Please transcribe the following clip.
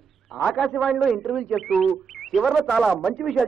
ఆకాశవాణిలో ఇంటర్వ్యూలు చేస్తూ చివర్లో చాలా మంచి విషయాలు.